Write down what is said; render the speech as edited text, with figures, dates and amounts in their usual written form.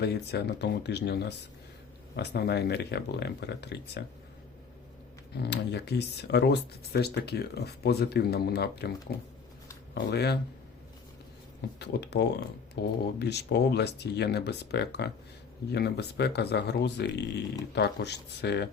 Здається, на тому тижні у нас основна енергія була імператриця. Якийсь рост все ж таки в позитивному напрямку. Але от більш по області є небезпека. Є небезпека, загрози, і також це.